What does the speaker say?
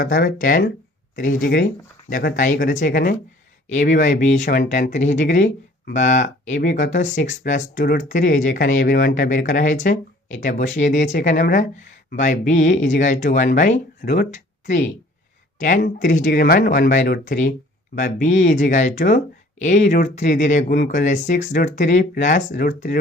কত হবে? Tan 30 degree. দেখো, তাই করেছে এখানে। AB by B সমান ট্যান 30 ডিগ্রি বা এবি কত? 6 plus 2 root 3। এই যে এখানে এবির মানটা বের করা হয়েছে, এটা বসিয়ে দিয়েছে এখানে আমরা, by B is equal to 1 by root 3। Tan 30 ডিগ্রির মান 1 বাই রুট 3 বা B is equal to এই রুট থ্রি দিয়ে গুণ করলে 6 root 3 plus root 3।